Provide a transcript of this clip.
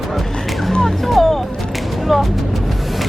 추워, 추워. 일로 와.